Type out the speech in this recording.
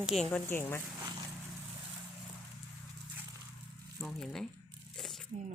เก่งคนเก่งมา มองเห็นไหม มี